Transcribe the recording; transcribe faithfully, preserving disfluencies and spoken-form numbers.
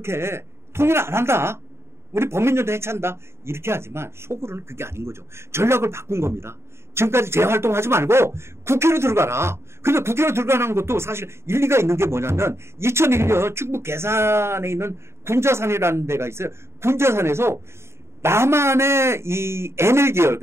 이렇게 통일 안 한다. 우리 범민연대 해체한다. 이렇게 하지만 속으로는 그게 아닌 거죠. 전략을 바꾼 겁니다. 지금까지 재활동하지 말고 국회로 들어가라. 근데 국회로 들어가는 것도 사실 일리가 있는 게 뭐냐면 이천일 년 충북 괴산에 있는 군자산이라는 데가 있어요. 군자산에서 남한의 이 엔엘 계열,